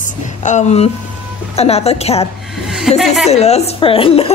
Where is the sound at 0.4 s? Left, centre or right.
Centre.